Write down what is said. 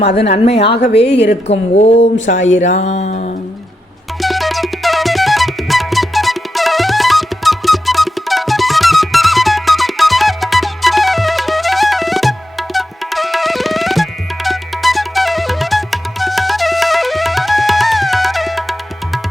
அது நன்மையாகவே இருக்கும். ஓம் சாயிராம்.